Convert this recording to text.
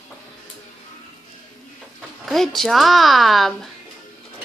Good job.